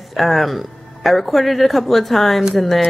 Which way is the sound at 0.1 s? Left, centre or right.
Centre.